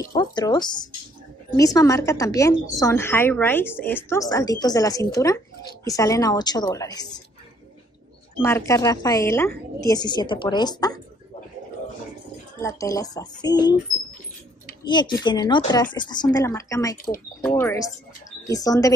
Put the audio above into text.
Otros, misma marca también, son high rise estos, altitos de la cintura, y salen a $8. Marca Rafaela, 17 por esta. La tela es así. Y aquí tienen otras. Estas son de la marca Michael Kors y son de